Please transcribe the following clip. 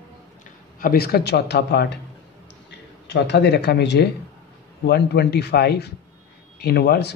अब इसका चौथा पार्ट, चौथा दे रखा मुझे 125 इनवर्स।